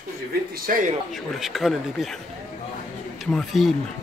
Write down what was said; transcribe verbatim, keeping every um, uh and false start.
شوفوا الاشكال اللي يبيعها، تماثيل.